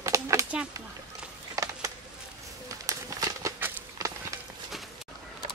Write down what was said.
ចាប់។